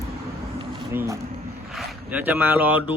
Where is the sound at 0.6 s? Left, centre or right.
Centre.